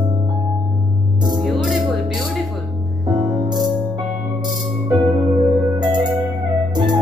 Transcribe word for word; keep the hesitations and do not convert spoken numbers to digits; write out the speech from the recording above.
Beautiful, beautiful.